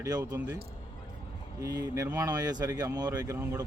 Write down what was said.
Ready అవుతుంది. ఈ నిర్మాణం అయ్యేసరికి అమ్మవారి విగ్రహం కూడా.